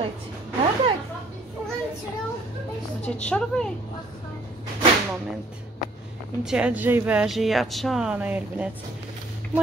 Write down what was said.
هذاك بغيتي تشربي؟ Moment، انت عاد جايبه، جاية عطشانة يا البنات.